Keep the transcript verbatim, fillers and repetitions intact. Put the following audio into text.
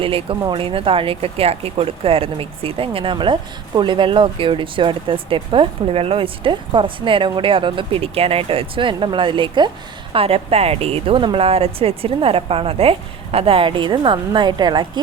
മുകളിലേക്ക് മുകളിൽ നിന്ന് താഴേക്കൊക്കെ ആക്കി കൊടുക്കുമായിരുന്നു മിക്സ് ചെയ്ത്. ഇങ്ങനെ നമ്മൾ പുളിവെള്ളമൊക്കെ ഒഴിച്ചു. അടുത്ത സ്റ്റെപ്പ് പുളിവെള്ളം ഒഴിച്ചിട്ട് കുറച്ച് നേരം കൂടി അതൊന്ന് പിടിക്കാനായിട്ട് വെച്ചു. എന്നിട്ട് നമ്മളതിലേക്ക് അരപ്പ് ആഡ് ചെയ്തു. നമ്മൾ അരച്ച് വെച്ചിരുന്ന അരപ്പാണത്. അത് ആഡ് ചെയ്ത് നന്നായിട്ട് ഇളക്കി.